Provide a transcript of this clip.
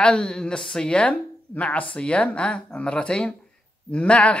الصيام مرتين، مع.